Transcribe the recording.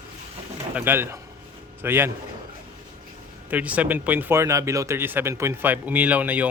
Tagal. So, yan. 37.4 na, below 37.5. Umilaw na yung